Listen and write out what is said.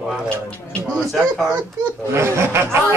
What's that card?